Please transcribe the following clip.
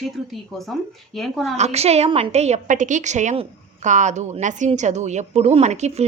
తృతీయ కోసం ఏం కొనాలి? అక్షయం అంటే ఎప్పటికీ క్షయం కాదు, నశించదు, ఎప్పుడూ మనకి ఫుల్.